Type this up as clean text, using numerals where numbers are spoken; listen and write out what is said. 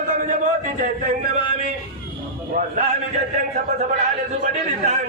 तनुजमोति चैत्यं नमामि। वन्दामि चैत्यं सपसपडाले सुपटिलितां।